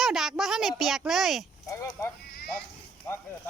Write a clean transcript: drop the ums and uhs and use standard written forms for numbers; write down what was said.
วดักบ่ทันได้เปียกเลย ตักแล้วตักตักตักเออ